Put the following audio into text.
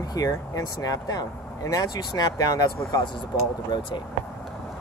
Here and snap down. And as you snap down, that's what causes the ball to rotate.